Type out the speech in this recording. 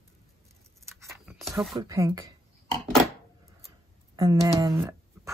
Top with pink. And then